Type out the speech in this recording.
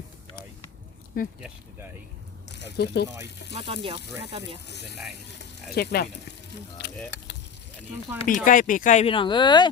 Right. Yesterday, สุก overnight มาตอนเดียว มาตอนเดียว was announced as เช็คแล้ว winner. Yeah. And he's ปีกไก่ปีกไก่พี่น้องเอ้ย。